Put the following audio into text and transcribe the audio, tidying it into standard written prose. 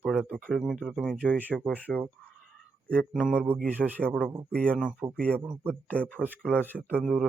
પડે. તો ખેડૂત મિત્રો, તમે જોઈ શકો છો, એક નંબર બગીચો છે આપણો પપૈયાનો. પપૈયા પણ બધા ફર્સ્ટ ક્લાસ છે, તંદુરસ્ત.